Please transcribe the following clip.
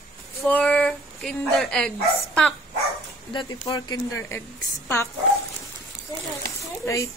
4 Kinder Eggs pack. Dati 4 Kinder Eggs pack. Right.